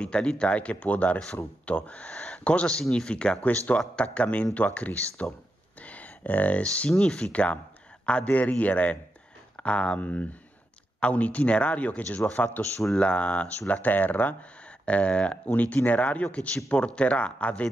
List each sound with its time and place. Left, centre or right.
0.0 s speech: left
2.7 s speech: centre
3.1 s speech: left
3.4 s speech: left
5.8 s a sound: left
7.0 s speech: centre
8.0 s speech: left
13.0 s speech: left